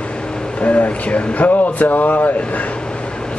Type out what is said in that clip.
But I can hold on.